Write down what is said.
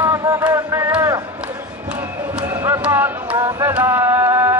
Un monde meilleur, pas nous on est là.